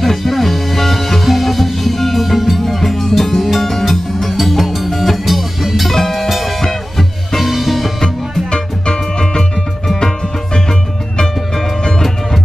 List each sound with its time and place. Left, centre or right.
0.0 s music: centre
6.6 s music: centre
7.3 s music: centre
8.5 s music: left
10.7 s music: centre